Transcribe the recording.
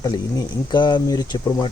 విని ఇంకా మీరు చెప్పుడు మాటలు.